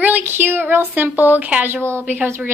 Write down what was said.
Really cute, real simple, casual, because we're